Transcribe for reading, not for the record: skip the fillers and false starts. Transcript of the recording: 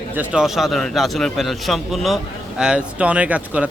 Just অসাধারণ। এটা আঁচলের প্যানেল সম্পূর্ণ স্টোনের কাজ করা।